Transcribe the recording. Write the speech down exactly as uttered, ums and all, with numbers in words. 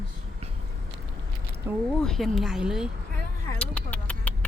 โอ้ยังใหญ่เลย ใครต้องถ่ายรูปก่อนเหรอคะ?